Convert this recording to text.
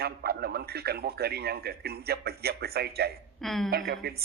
เฮาฝันแล้วมันคือกันบ่เกิดอีหยังเกิดขึ้น อย่าไปใส่ใจ มันก็เป็น